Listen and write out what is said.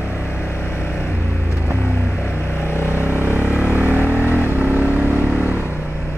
(no speech)